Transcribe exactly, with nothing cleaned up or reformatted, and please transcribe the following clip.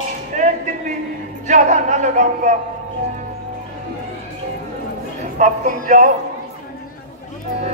एक दिन भी ज्यादा ना लगाऊंगा। अब तुम जाओ।